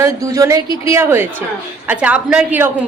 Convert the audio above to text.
দুজনের কি ক্রিয়া হয়েছে? আচ্ছা, আপনার কি রকম?